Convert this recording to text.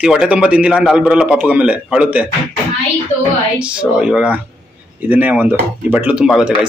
ಹೊಟ್ಟೆ ತುಂಬ ತಿಂದಿಲ್ಲ ಅಂದ್ರೆ ಹಾಲು ಬರಲ್ಲ ಪಾಪಗೆ, ಆಮೇಲೆ ಅಳುತ್ತೆ. ಸೊ ಇವಾಗ ಇದನ್ನೇ ಒಂದು ಈ ಬಟ್ಲು ತುಂಬ ಆಗುತ್ತೆ ಗೈಸ್.